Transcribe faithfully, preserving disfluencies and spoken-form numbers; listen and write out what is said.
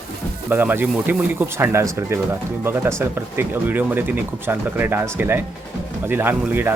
बघा, माझी मोठी मुलगी खूप छान डान्स करते. बघा, तुम्ही बघत असाल, प्रत्येक व्हिडिओमध्ये तिने खूप छान प्रकारे डान्स केला आहे. माझी लहान मुलगी डान्स.